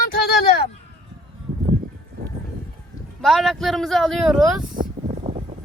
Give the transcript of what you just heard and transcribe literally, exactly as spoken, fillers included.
Tadalım. Bardaklarımızı alıyoruz.